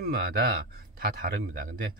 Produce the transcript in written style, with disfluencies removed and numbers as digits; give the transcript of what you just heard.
마다 다 다릅니다. 근데